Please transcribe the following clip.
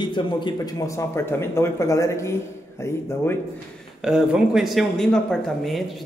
Estamos aqui para te mostrar um apartamento. Dá oi pra galera aqui. Aí, dá oi. Vamos conhecer um lindo apartamento de